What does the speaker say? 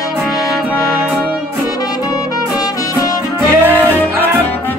Yes, I'm.